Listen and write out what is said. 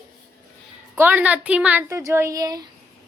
કોણ નથી માનતું જોઈએ.